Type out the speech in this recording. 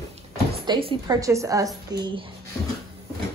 Stacy purchased us the